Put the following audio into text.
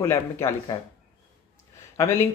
Lab में क्या लिखा है। हमने लिंक।